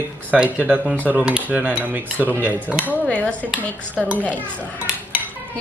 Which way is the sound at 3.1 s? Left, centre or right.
Centre.